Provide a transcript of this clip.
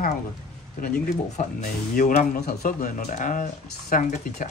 Hao rồi, tức là những cái bộ phận này nhiều năm nó sản xuất rồi, nó đã sang cái tình trạng.